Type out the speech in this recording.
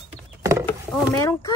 Oh, meron ka.